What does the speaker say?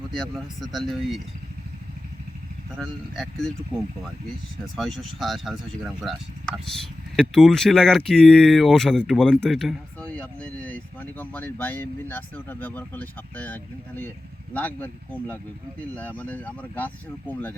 প্রতি আপনার হচ্ছে তাহলে ওই ধরেন 1 কেজি একটু কম কম আর কি, 600 650 গ্রাম করে আসে। এই তুলসী লাগার কি ঔষধ একটু বলেন তো এটা? হচ্ছে ওই আপনার ইস্পাহানি কোম্পানির বাইএমবিন আছে, ওটা ব্যবহার করলে সপ্তাহে একদিন তাহলে লাগবে আর কি, কম লাগবে। বুঝতে মানে আমার গাছ হিসেবে কম লাগে।